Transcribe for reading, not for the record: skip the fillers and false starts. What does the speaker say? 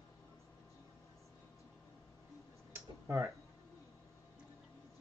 All right.